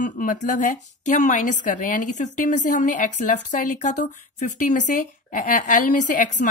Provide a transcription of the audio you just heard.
मतलब है कि हम माइनस कर रहे हैं, यानी कि 50 में से हमने x left side लिखा तो 50 में से L में से x।